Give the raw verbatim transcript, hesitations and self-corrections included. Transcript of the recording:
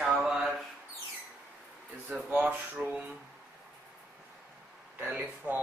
Shower is a washroom, telephone.